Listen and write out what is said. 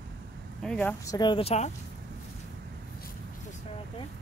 There you go. So go to the top. Just start right there.